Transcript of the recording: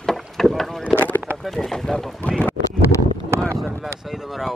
ډوډۍ دا ټکلې دا به خوري. ماشاءالله، صحیح ده.